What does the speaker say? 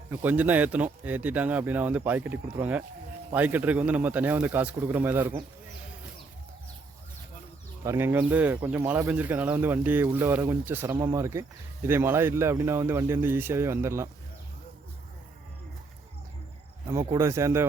கொஞ்சம் தான் ஏற்றணும். ஏற்றிட்டாங்க அப்படின்னா வந்து பாய் கட்டி கொடுத்துருவாங்க. பாய் கட்டுறதுக்கு வந்து நம்ம தனியாக வந்து காசு கொடுக்குற மாதிரி தான் இருக்கும். பாருங்கள், இங்கே வந்து கொஞ்சம் மழை பெஞ்சிருக்கனால வந்து வண்டி உள்ளே வர கொஞ்சம் சிரமமாக இருக்குது. இதே மழை இல்லை அப்படின்னா வந்து வண்டி வந்து ஈஸியாகவே வந்துடலாம். நம்ம கூட சேர்ந்த.